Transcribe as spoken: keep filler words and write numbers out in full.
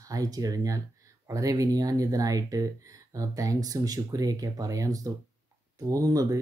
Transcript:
സഹായിച്ചു കഴിഞ്ഞാൽ വളരെ വിനയാന്വിതനായിട്ട് താങ്ക്സും ശുക്രിയൊക്കെ പറയാൻ തോന്നുന്നത്.